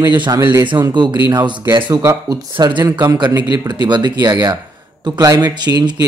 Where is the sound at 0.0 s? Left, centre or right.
Right.